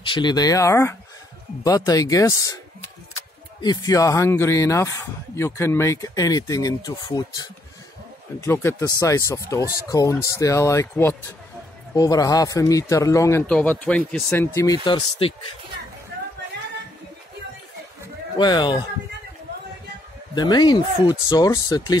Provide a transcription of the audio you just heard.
Actually they are, but I guess if you are hungry enough, you can make anything into food. And look at the size of those cones. They are like, what, over a half a meter long and over 20 centimeters thick. Well, the main food source, at least